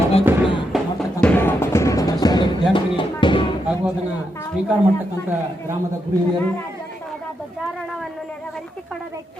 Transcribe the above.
ಸ್ವಾಗತವನ್ನು ಮಾಡ್ತಕ್ಕಂಥ ನಮ್ಮ ಶಾಲೆ ವಿದ್ಯಾರ್ಥಿನಿ ಹಾಗೂ ಅದನ್ನು ಸ್ವೀಕಾರ ಮಾಡ್ತಕ್ಕಂಥ ಗ್ರಾಮದ ಗುರು ಹಿರಿಯರು. ರಾಜ್ಯೋತ್ಸವದ ಧ್ವಜಾರೋಹಣವನ್ನು ನೆರವೇರಿಸಿಕೊಡಬೇಕು.